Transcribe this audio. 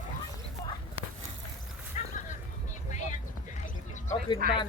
เขาขึ้นบ้าน